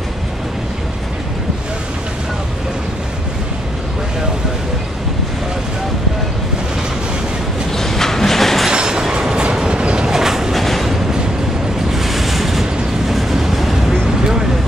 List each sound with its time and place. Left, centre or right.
7.7 s train: centre
8.6 s train: centre
10.1 s train: centre
10.5 s train: centre
11.9 s waves: centre
13.1 s train: centre